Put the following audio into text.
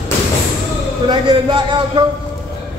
Can I get a knockout, coach?